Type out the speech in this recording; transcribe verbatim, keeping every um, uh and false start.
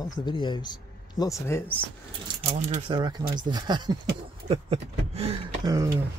Lots of videos, lots of hits. I wonder if they'll recognise the van. Oh.